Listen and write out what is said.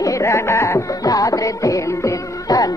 ரண நாதிருதீம்.